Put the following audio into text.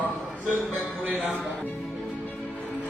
ซึ่งเป็นบุรีรัมย์